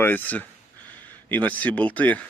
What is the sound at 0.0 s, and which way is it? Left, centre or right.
Speech, left.